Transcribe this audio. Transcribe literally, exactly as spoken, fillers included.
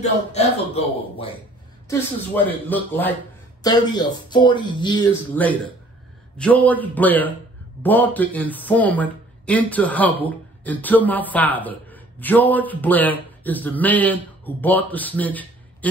Don't ever go away. This is what it looked like thirty or forty years later. George Blair brought the informant into Hubbard, into my father. George Blair is the man who brought the snitch.